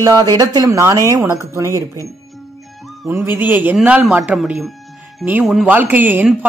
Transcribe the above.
இல்லாத இடத்திலும் நானே உனக்கு துணை இருப்பேன். உன் விதியை என்னால் மாற்ற முடியும். நீ உன் வாழ்க்கையை என்